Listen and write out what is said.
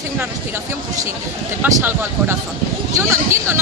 Una respiración por si te pasa algo al corazón. Yo no entiendo nada.